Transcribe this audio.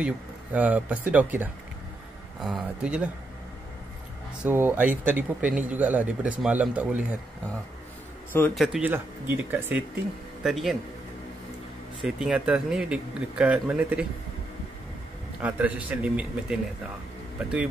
Lepas tu dah okey dah. Tu je lah. So air tadi pun panik jugalah, daripada semalam tak boleh kan. So macam tu je lah. Pergi dekat setting tadi kan. Setting atas ni dekat mana tadi? Transaction limit maintenance. Lepas tu.